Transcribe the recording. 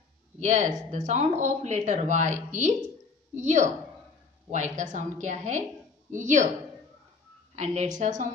Yes, the sound of letter Y is Y. Y का sound क्या है? य. And let's have some.